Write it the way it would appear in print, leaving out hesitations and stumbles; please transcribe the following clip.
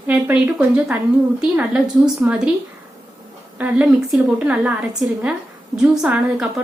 Add பண்ணிவிட்டு கொஞ்சம் தண்ணி ஊற்றி நல்லா ஜூஸ் மாதிரி நல்லா மிக்சியில் போட்டு நல்லா அரைச்சிருங்க. ஜூஸ் ஆனதுக்கப்புறம்.